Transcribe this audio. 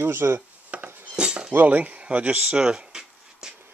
Use welding. I just